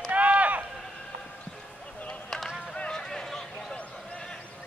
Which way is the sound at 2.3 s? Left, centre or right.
Centre.